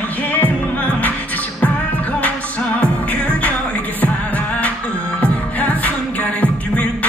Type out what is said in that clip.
맘 사실 알고서 그녀에게 사랑은 한순간의 느낌일.